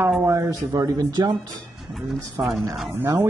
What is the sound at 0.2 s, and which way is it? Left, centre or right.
Speech, right.